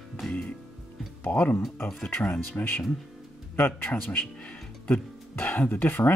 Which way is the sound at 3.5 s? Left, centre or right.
Left.